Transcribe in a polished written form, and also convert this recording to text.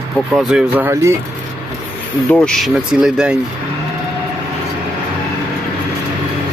Показує взагалі дощ на цілий день.